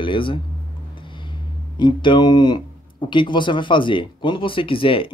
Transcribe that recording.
Beleza? Então, o que que você vai fazer? Quando você quiser